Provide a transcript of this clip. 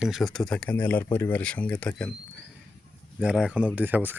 সুস্থ থাকেন, এলার পরিবারের সঙ্গে থাকেন। যারা এখন অবধি সাবস্ক্রাইব।